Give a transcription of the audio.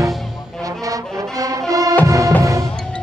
(no speech)